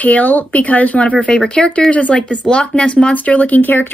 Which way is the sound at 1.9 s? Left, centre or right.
Left.